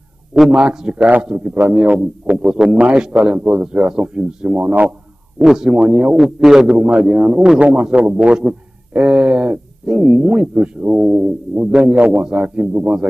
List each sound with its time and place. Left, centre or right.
0.5 s speech: centre
5.4 s speech: centre
5.7 s speech: centre
6.1 s speech: centre